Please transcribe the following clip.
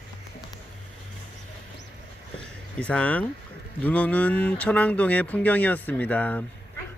이상 눈 오는 천왕동의 풍경이었습니다.